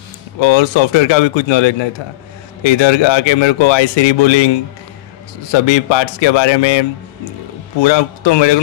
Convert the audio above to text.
और सॉफ्टवेयर का भी कुछ नॉलेज नहीं था। तो इधर आके मेरे को आईसी रीबॉलिंग, सभी पार्ट्स के बारे में पूरा तो मेरे को।